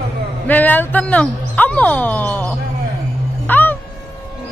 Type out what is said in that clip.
మేము వెళ్తున్నాం. అమ్మో.